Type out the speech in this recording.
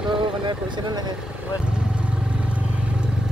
মানে কৈছেনে নাই?